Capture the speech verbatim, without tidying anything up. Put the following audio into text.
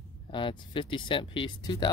Uh, it's a fifty cent piece, two thousand.